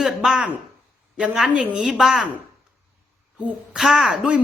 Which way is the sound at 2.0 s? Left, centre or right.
Centre.